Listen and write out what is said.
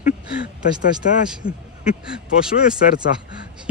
Taś, taś, taś. Poszły serca.